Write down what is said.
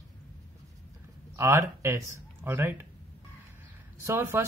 RS. Alright, so our first